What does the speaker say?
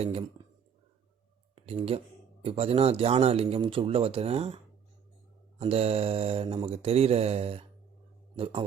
லிங்கம் லிங்கம் இப்போ பார்த்தீங்கன்னா தியான லிங்கம்னு சொல்லி உள்ளே பார்த்தீங்கன்னா அந்த நமக்கு தெரிகிற இந்த.